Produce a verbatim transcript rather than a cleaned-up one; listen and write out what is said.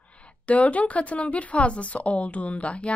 dördün katının bir fazlası olduğunda, yani